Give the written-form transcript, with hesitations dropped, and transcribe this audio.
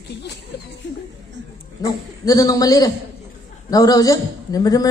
No, ne tenüng malire. Nao rao je, ne merem.